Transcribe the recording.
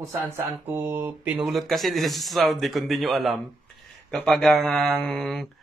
Saan-saan ko pinulot kasi dito sa Saudi, kung di nyo alam. Kapag ang